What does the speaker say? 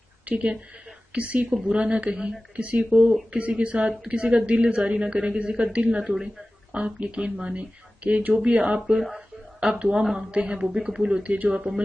ठीक है। किसी को बुरा ना कहें, किसी के साथ किसी का दिल आज़ारी ना करें, किसी का दिल ना तोड़ें। आप यकीन मानें कि जो भी आप दुआ मांगते हैं वो भी कबूल होती है, जो आप अमल।